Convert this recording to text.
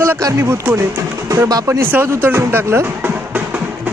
कारणीभूत कोण आहे? तर बापांनी सहज उत्तर देऊन टाकलं.